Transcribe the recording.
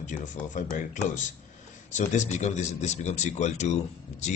045 bracket close. So this becomes equal to